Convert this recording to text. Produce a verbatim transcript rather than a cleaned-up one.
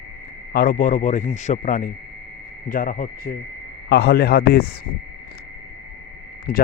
আরও বড় বড় হিংস্র প্রাণী, যারা হচ্ছে আহলে হাদিস।